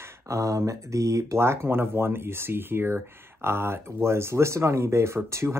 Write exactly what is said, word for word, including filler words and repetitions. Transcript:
Um, the black one of one that you see here uh, was listed on eBay for two hundred.